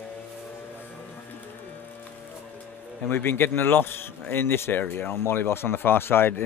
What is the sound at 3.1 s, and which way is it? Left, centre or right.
Speech, left.